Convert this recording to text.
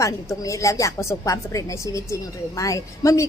ฟังอยู่ตรงนี้แล้วอยากประสบความสำเร็จในชีวิตจริงหรือไม่มันมี